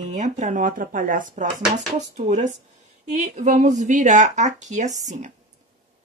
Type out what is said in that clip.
Pra não atrapalhar as próximas costuras. E vamos virar aqui assim, ó.